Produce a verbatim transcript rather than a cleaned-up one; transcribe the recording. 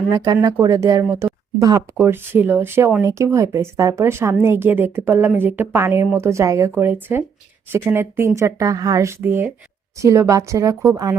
কান্না কান্না করে দেওয়ার মতো ভাব করছিল, সে অনেকই ভয় পেয়েছে। তারপরে সামনে এগিয়ে দেখতে পারলাম যে একটা পানির মতো জায়গা করেছে, সেখানে তিন চারটা হাঁস দিয়ে ছিল, বাচ্চারা খুব আনন্দ।